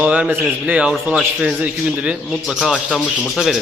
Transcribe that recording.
Mama vermeseniz bile yavrusu olan çiftlerinize 2 günde bir mutlaka haşlanmış yumurta verin.